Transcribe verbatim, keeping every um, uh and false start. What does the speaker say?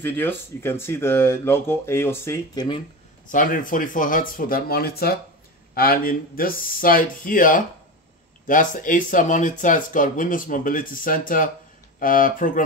Videos, you can see the logo A O C Gaming. It's one hundred forty-four hertz for that monitor. And in this side here, that's the Acer monitor. It's got Windows Mobility Center, uh, program.